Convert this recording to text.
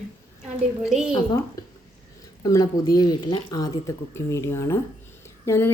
അടിപൊളി. അപ്പോൾ നമ്മളെ പുതിയ വീട്ടിലെ ആദ്യത്തെ കുക്കിംഗ് വീഡിയോ ആണ്. ഞാനൊരു